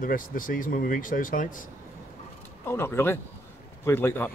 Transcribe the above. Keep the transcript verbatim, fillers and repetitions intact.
The rest of the season when we reach those heights? Oh, not really. Played like that.